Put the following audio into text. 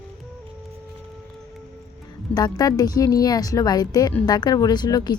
Doctor দেখিয়ে নিয়ে আসলো বাড়িতে। ডাক্তার বলেছিল।